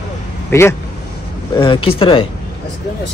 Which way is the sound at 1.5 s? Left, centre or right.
Left.